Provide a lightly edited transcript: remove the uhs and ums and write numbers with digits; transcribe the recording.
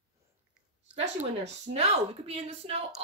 Especially when there's snow. You could be in the snow.